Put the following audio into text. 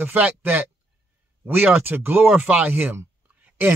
The fact that we are to glorify him in